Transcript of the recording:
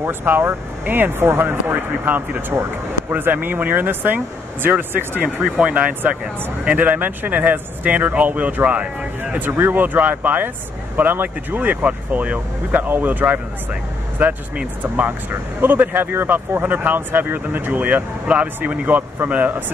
Horsepower and 443 pound-feet of torque. What does that mean when you're in this thing? 0 to 60 in 3.9 seconds. And did I mention it has standard all-wheel drive? It's a rear-wheel drive bias, but unlike the Giulia Quadrifoglio, we've got all-wheel drive in this thing. So that just means it's a monster. A little bit heavier, about 400 pounds heavier than the Giulia, but obviously when you go up from a